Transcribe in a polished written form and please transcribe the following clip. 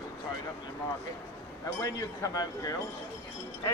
Tied up in the market. And when you come out, girls,